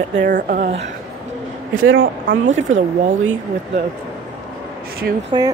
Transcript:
There, if they don't, I'm looking for the Wally with the shoe plant.